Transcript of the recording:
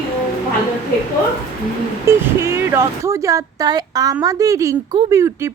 ভালো থেকো। সে রথযাত্রায় আমাদের রিঙ্কু বিউটি।